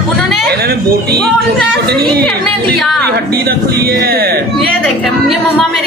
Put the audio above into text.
उन्होंने इन्होंने बोटी छोटी छोटी नहीं करने दिया, हड्डी रख ली है। ये देखें, ये मम्मा मेरी।